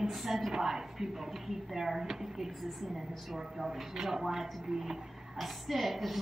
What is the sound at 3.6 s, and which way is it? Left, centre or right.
A woman's voice, centre.